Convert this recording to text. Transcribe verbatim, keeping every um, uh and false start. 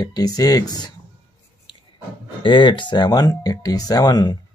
Eighty six, eight seven eighty seven.